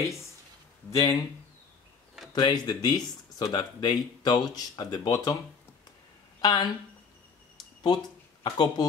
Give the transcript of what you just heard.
Then place the discs so that they touch at the bottom and put a couple.